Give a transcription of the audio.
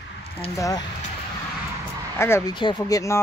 And I gotta be careful getting